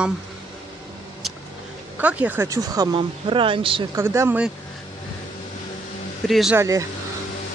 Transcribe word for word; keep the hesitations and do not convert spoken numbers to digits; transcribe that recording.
Как я хочу в хамам. Раньше, когда мы приезжали.